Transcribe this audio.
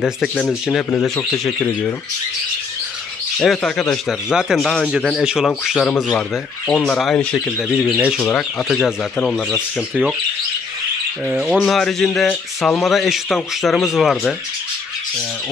Destekleriniz için hepinize çok teşekkür ediyorum. Evet arkadaşlar, zaten daha önceden eş olan kuşlarımız vardı. Onlara aynı şekilde birbirine eş olarak atacağız zaten. Onlarda sıkıntı yok. Onun haricinde salmada eş tutan kuşlarımız vardı.